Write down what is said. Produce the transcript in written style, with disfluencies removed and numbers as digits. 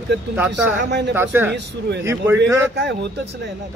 तुमची 6 महिन्यापासून हीच सुरू आहे ना. ही मग वेगळं बैठक काय होतच नाही ना.